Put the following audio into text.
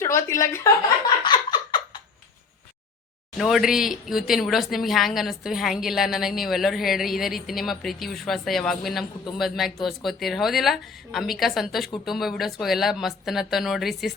ಚುಡುವತ್ತಿಲ್ಲ. ನೋಡ್ರಿ, ಇವತ್ತಿನ ವಿಡಿಯೋಸ್ ನಿಮ್ಗೆ ಹ್ಯಾಂಗೆ ಅನಿಸ್ತು, ಹ್ಯಾಂಗಿಲ್ಲ ನನಗೆ ನೀವೆಲ್ಲರೂ ಹೇಳ್ರಿ. ಇದೇ ರೀತಿ ನಿಮ್ಮ ಪ್ರೀತಿ ವಿಶ್ವಾಸ ಯಾವಾಗ ಭೀ ನಮ್ಮ ಕುಟುಂಬದ ಮ್ಯಾಗ ತೋರ್ಸ್ಕೊತೀರಿ, ಹೌದಿಲ್ಲ? ಅಂಬಿಕಾ ಸಂತೋಷ್ ಕುಟುಂಬ ವಿಡಿಯೋಸ್ಗಳೆಲ್ಲ ಮಸ್ತನತ್ತ ನೋಡ್ರಿ. ಸಿಸ್.